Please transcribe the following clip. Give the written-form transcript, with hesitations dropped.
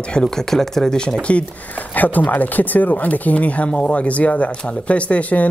حلو ك collector edition أكيد. حطهم على كتر، وعندك هني هم أوراق زيادة عشان ال PlayStation.